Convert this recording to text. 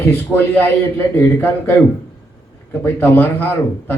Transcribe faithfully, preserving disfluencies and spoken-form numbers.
ખિસકોલી આવી એટલે દેડકાને કહ્યું કે ભાઈ, તમારે સારું.